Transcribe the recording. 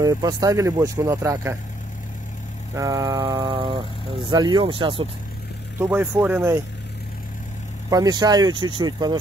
Поставили бочку на трака. Зальем сейчас вот тубой фориной. Помешаю чуть-чуть, потому